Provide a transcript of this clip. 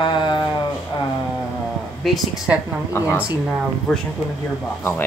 Basic set ng ENC na version 2 na gearbox. Okay.